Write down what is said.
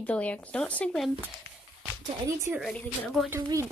The lyrics, not sing them to any tune or anything, but I'm going to read.